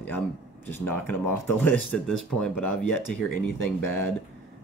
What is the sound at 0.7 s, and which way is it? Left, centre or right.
Speech, centre.